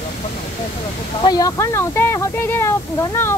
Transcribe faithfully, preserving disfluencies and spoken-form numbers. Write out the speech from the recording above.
Bây giờ khó nồng tê họ đây đây là nó.